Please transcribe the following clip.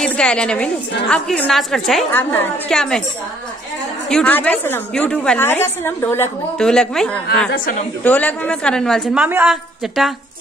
गीत गाए लेने मिली आपकी नाच कर चाहे क्या मैं यूट्यूब में, यूट्यूब वाले में, ढोलक में, ढोलक में हाँ, ढोलक में मैं करन वाले मामी आ जट्टा।